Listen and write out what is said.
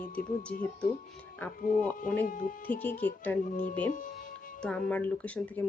দেব, যেহেতু আপু অনেক দূর থেকে কেকটা নিবে। তো আমার লোকেশন থেকে।